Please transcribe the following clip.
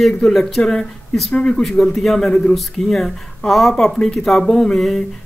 एक दो लेक्चर हैं, इसमें भी कुछ गलतियां मैंने दुरुस्त की हैं। आप अपनी किताबों में।